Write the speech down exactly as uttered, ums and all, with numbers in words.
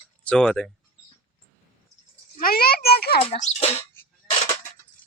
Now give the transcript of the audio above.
જોવો તમે. મને દેખાડો.